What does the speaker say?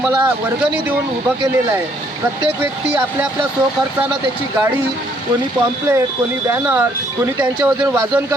मला वर्गणी देऊन उभं केलेलं आहे. प्रत्येक व्यक्ती आपल्या आपल्या स्वखर्चानं त्याची गाडी, कोणी पॉम्पलेट, कोणी बॅनर, कोणी त्यांच्या वजन वाजन.